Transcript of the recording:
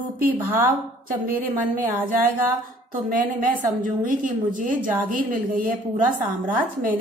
रूपी भाव जब मेरे मन में आ जाएगा तो मैं समझूंगी कि मुझे जागीर मिल गई है, पूरा साम्राज्य मैंने।